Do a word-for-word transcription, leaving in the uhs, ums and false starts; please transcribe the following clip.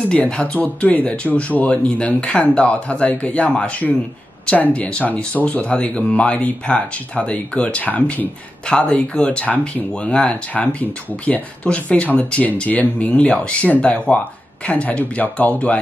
四点它做对的，就是说你能看到它在一个亚马逊站点上，你搜索它的一个 Mighty Patch，它的一个产品，它的一个产品文案、产品图片都是非常的简洁明了、现代化，看起来就比较高端。